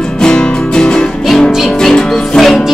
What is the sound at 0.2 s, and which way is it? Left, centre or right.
Music, centre.